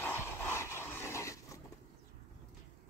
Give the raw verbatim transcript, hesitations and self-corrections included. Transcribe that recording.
(no speech)